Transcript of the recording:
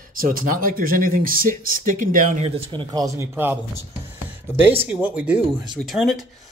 So it's not like there's anything sticking down here that's going to cause any problems. But basically what we do is we turn it.